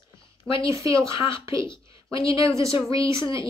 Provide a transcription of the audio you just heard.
When you feel happy, when you know there's a reason that